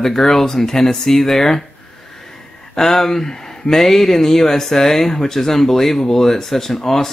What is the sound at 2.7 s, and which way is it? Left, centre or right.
Speech, centre.